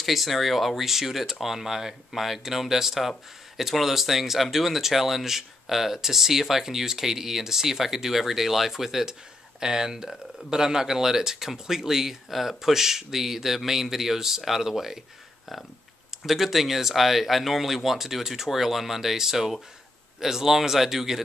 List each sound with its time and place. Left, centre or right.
0.0 s speech: centre
16.2 s speech: centre